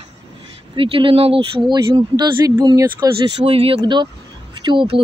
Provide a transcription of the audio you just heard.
Вителлиналу свозим. Да жить бы мне, скажи, свой век, да? В теплых.